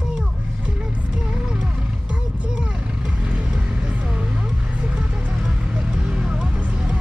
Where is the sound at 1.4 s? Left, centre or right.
Centre.